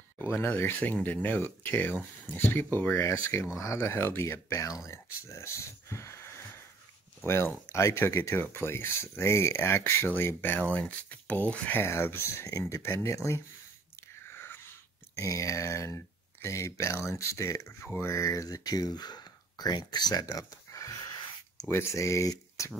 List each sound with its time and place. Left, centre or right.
0.2 s speech: left
11.8 s speech: left
14.3 s a sound: left
15.1 s speech: left
17.8 s speech: left
18.1 s speech: left
21.6 s speech: left